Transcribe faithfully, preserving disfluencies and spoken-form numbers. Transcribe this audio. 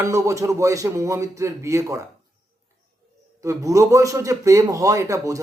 বছর বয়সে মহুয়া মিত্রের বিয়ে করা। তবে বুড়ো বয়সেও যে প্রেম হয় এটা বোঝা।